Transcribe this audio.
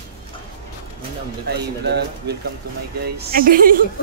Hi vlog, welcome to my guys. Okay.